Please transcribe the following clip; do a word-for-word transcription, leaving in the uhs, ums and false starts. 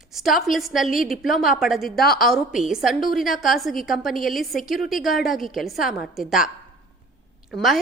Staff ಲಿಸ್ಟ್ನಲ್ಲಿ diploma ಪಡೆದಿದ್ದ ಆರೋಪಿ ಸಂಡೂರಿನ ಖಾಸಗಿ ಕಂಪನಿಯಲ್ಲಿ ಸೆಕ್ಯೂರಿಟಿ ಗಾರ್ಡ್ ಆಗಿ ಕೆಲಸ ಮಾಡ್ತಿದ್ದ.